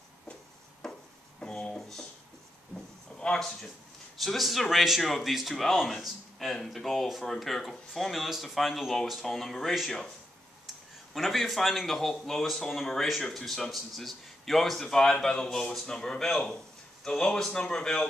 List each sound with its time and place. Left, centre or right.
0.8 s wood: centre
1.4 s a sound: centre
3.2 s a man's voice: centre
11.1 s a man's voice: centre